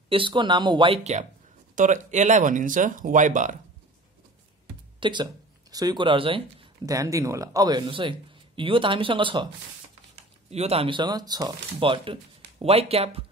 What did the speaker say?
यसको नाम हो why cap, तर यसलाई भनिन्छ वाइ बार, ठिक छ। सो यो कुराहरू चाहिँ ध्यान दिनु होला। अब हेर्नुहोस् है, यो त हामीसँग छ, यो त हामीसँग छ, but why cap.